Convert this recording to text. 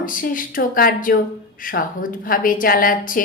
শ্রেষ্ঠ কার্য সহজভাবে চালাচ্ছে।